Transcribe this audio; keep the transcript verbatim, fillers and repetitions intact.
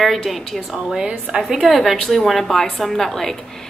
Very dainty as always. I think I eventually want to buy some that like